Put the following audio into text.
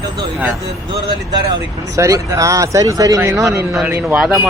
ಇಲ್ಲೇ ದೂರದಲ್ಲಿದ್ದಾರೆ ಅವ್ರಿಗೆ. ಸರಿ, ಹಾಂ, ಸರಿ ಸರಿ. ನೀನು ವಾದ.